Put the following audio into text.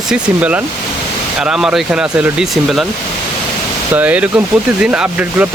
C সিম্বেলান, আর আমার ওইখানে আছে হলো ডি সিম্বেলান। তো এরকম প্রতিদিন আপডেটগুলো।